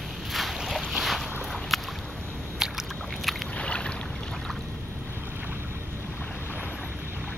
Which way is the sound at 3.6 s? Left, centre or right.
Left.